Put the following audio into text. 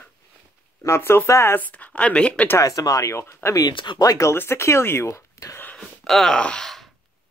Not so fast. I'm a hypnotized Amadeo. That means my goal is to kill you. Ugh.